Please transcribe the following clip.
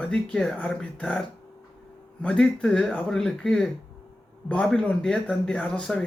மதிக்க ஆரம்பித்தார். மதித்து அவர்களுக்கு பாபிலோனுடைய தன்னுடைய அரசவை.